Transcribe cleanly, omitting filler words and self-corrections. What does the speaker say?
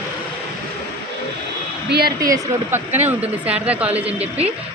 BRTS road పక్కనే ఉంటుంది Sharada college అని చెప్పి.